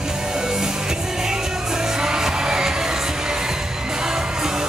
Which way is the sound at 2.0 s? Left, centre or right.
Centre.